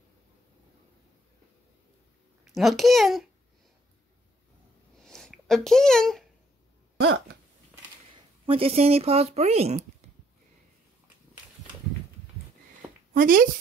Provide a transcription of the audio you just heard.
Look in. Look in. Look. What did Santa Claus bring? What is